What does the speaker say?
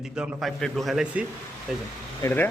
দিক দিয়ে আমরা পাইপটা ঢুকাই লাইছি। এই যে এটা।